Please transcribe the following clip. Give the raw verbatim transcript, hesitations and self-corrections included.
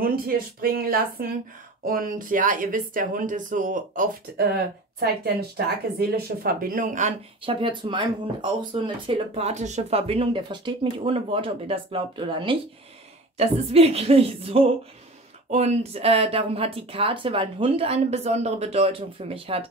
Hund hier springen lassen. Und ja, ihr wisst, der Hund ist so oft, äh, zeigt er eine starke seelische Verbindung an. Ich habe ja zu meinem Hund auch so eine telepathische Verbindung. Der versteht mich ohne Worte, ob ihr das glaubt oder nicht. Das ist wirklich so. Und äh, darum hat die Karte, weil ein Hund eine besondere Bedeutung für mich hat,